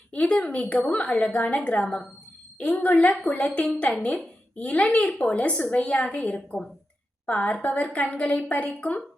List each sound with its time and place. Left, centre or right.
0.1 s a woman's voice: centre
2.6 s a woman's voice: left